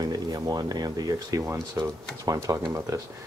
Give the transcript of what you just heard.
The EM1 and the X-T1, so that's why I'm talking about this.